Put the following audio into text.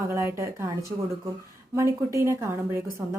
മകളായിട്ട് കാണിച്ചു കൊടുക്കും. മണിക്കുട്ടീനെ കാണുമ്പോഴേക്കും സ്വന്തം